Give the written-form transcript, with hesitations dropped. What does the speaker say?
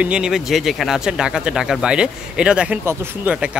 নিয়ে নেবেন যে যেখানে আছেন, ঢাকাতে ঢাকার বাইরে। এটা দেখেন কত সুন্দর একটা।